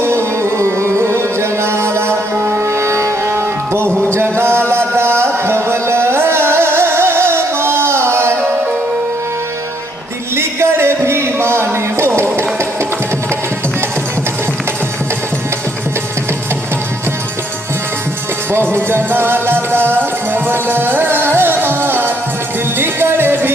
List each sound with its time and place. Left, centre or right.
0.0 s music: right
4.7 s a sound: right
5.2 s music: right
10.3 s music: right
18.7 s music: right